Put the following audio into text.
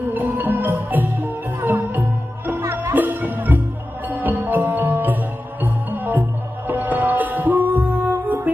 ของ